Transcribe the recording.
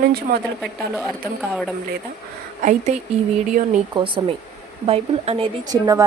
నుంచి మొదలు పెట్టాలో అర్థం కావడం లేదా? అయితే ఈ వీడియో నీ కోసమే. బైబిల్ అనేది చిన్నవారి.